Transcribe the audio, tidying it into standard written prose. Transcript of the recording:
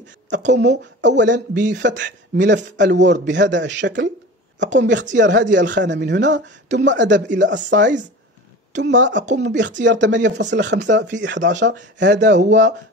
أقوم أولا بفتح ملف ال Word بهذا الشكل، أقوم باختيار هذه الخانة من هنا، ثم أذهب إلى ال size، ثم أقوم باختيار 8.5 في 11. هذا هو.